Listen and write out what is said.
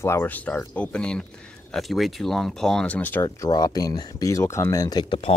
Flowers start opening. If you wait too long, pollen is going to start dropping. Bees will come in, take the pollen.